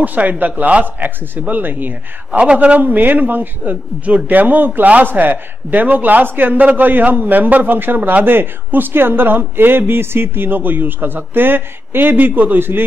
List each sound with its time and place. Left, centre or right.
0.0 s a man's voice: right
2.4 s a man's voice: right